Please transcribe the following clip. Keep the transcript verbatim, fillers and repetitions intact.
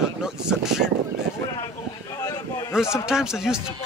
No, it's a dream in heaven. You know, sometimes I used to.